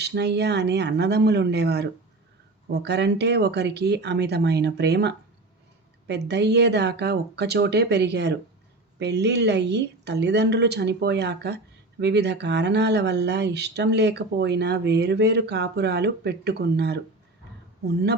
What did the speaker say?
కృష్ణయ్య అనే అన్నదమ్ములుండేవారు. ఒకరంటే ఒకరికి అమితమైన ప్రేమ. పెద్దయ్యేదాకా ఒక్కచోటే పెరిగారు. పెళ్ళిళ్ళయి తల్లిదండ్రులు చనిపోయాక వివిధ కారణాల వల్ల ఇష్టం లేకపోయినా వేరువేరు కాపురాలు పెట్టుకున్నారు. ఉన్న